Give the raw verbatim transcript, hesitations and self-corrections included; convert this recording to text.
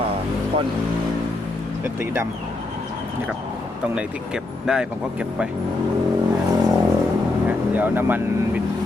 พ่น เป็นสีดำ นะครับ ตรงไหนที่เก็บได้ผมก็เก็บไป นะเดี๋ยวน้ำมัน